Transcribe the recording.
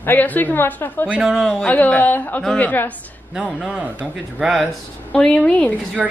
I guess we can watch Netflix. Wait, no, no, no, wait, come back. I'll go get dressed. No, no, no, don't get dressed. What do you mean? Because you already